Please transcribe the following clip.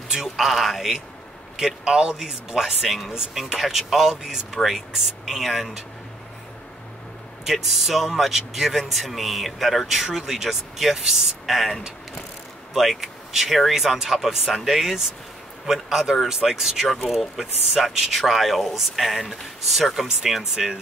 Do I get all these blessings and catch all these breaks and get so much given to me that are truly just gifts and like cherries on top of sundaes, when others like struggle with such trials and circumstances?